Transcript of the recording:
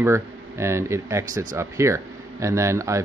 And it exits up here. And then I've